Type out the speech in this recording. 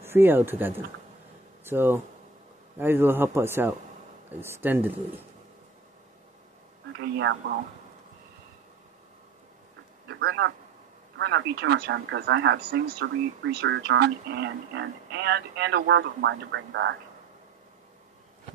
Trio together. So, guys will help us out extendedly. Okay, yeah, well, there better not be too much time because I have things to research on and a world of mine to bring back.